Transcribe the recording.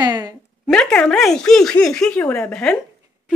मेरा कैमरा ऐसे ऐसे ऐसे ऐसे हो रहा है बहन।